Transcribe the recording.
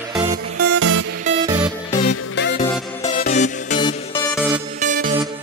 (no speech)